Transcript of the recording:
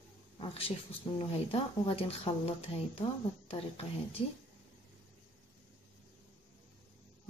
غنخشيه في وسط منه هيدا وغادي نخلط هيدا بهاد الطريقة هذه.